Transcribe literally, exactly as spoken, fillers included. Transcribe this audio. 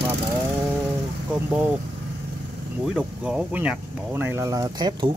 Và bộ combo mũi đục gỗ của Nhật, bộ này là là thép thủ.